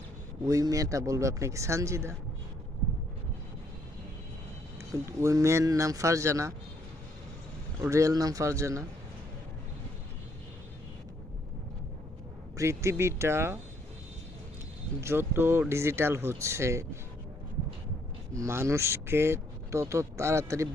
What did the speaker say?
ওই মেয়েটা বলবে আপনাকে সানজিদা, কিন্তু ওই মেয়ের নাম ফারজানা, রিয়েল নাম ফারজানা। পৃথিবীটা যত ডিজিটাল হচ্ছে, মানুষকে তত তাড়াতাড়ি।